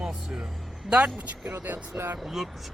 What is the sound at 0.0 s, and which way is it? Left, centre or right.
Vehicle, centre.